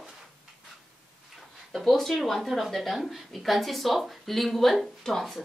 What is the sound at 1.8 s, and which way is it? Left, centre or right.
A woman's voice, centre.